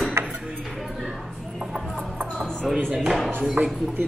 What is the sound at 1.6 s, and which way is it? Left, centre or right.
Clip-clop, centre.